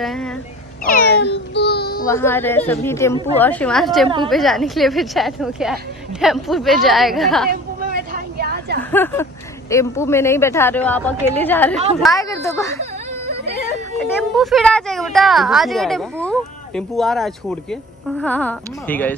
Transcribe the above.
रहे हैं और वहाँ रहे सभी टेम्पू, और शिवांश टेम्पू पे जाने के लिए बेचैन हो गया है, टेम्पू पे जाएगा। टेम्पू में बैठाएंगे, आ जा। टेम्पू में नहीं बैठा रहे हो आप, अकेले जा रहे हो। बाय कर दो, बाय। टेम्पू फिर आ जाएगा बेटा, आ जाएगा टेम्पू। टेम्पू आ रहा है छोड़ के। हाँ। ठीक है।